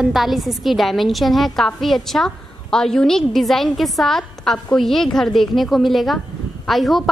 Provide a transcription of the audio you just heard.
45 इसकी डायमेंशन है। काफ़ी अच्छा और यूनिक डिज़ाइन के साथ आपको ये घर देखने को मिलेगा। I hope.